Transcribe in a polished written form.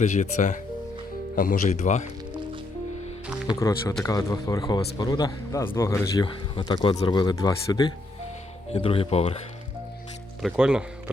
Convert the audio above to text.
Гаражі це, а може, й два. Ну, коротше, отака от двохповерхова споруда. Да, з двох гаражів. Отак от зробили два сюди і другий поверх. Прикольно.